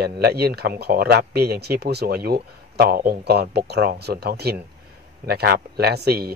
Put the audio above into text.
และยื่นคำขอรับเบี้ยยังชีพผู้สูงอายุต่อองค์กรปกครองส่วนท้องถิ่น นะครับและ 4.